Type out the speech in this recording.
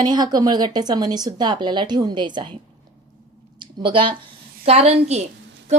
आणि हा कमळगट्ट्याचा मणीसुद्धा आपल्याला ठेवून द्यायचा आहे. बघा, कारण की.